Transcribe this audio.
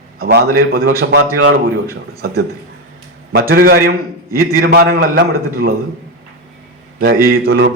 അപ്പോൾ ആ നിലയിൽ പ്രതിപക്ഷ പാർട്ടികളാണ് ഭൂരിപക്ഷം അവിടെ സത്യത്തിൽ. മറ്റൊരു കാര്യം, ഈ തീരുമാനങ്ങളെല്ലാം എടുത്തിട്ടുള്ളത് ഈ തൊഴിലുറപ്പ്.